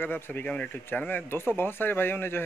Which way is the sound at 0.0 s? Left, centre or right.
Left.